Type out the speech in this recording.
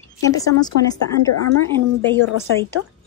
Empezamos con esta Under Armour en un bello rosadito.